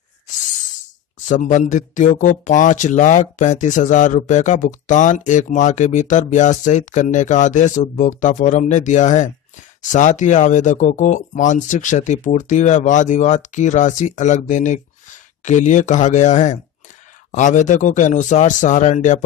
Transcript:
संबंधितों को 5,35,000 रुपये का भुगतान एक माह के भीतर ब्याज सहित करने का आदेश उपभोक्ता फोरम ने दिया है। साथ ही आवेदकों को मानसिक क्षतिपूर्ति व वाद विवाद की राशि अलग देने के लिए कहा गया है। आवेदकों के अनुसार सहारा इंडिया।